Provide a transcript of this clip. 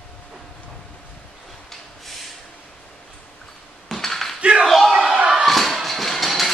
Get